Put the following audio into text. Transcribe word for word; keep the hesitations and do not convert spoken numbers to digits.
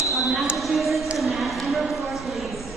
Of Massachusetts to mat number four, please.